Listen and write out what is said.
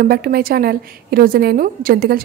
Back to my channel. ఈరోజు నేను జంతికలు.